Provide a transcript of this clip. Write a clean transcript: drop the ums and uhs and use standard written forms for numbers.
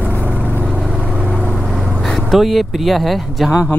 तो ये प्रिया है जहां हम।